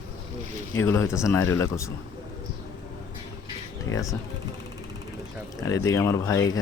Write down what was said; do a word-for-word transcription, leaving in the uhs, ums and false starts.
এগুলো হইতেছে নাইরোলা কচু, ঠিক আছে। আর এদিকে আমার ভাই এখানে।